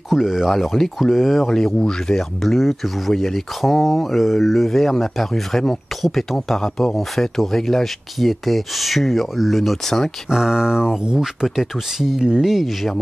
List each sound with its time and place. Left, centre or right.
0.1 s speech: centre
2.4 s speech: centre
10.3 s speech: centre
11.1 s speech: centre